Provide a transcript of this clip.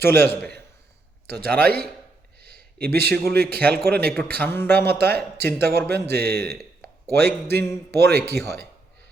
চলে আসবে। তো যারাই এই বিষয়গুলি খেয়াল করেন, একটু ঠান্ডা মাথায় চিন্তা করবেন যে কয়েকদিন পরে কি হয়।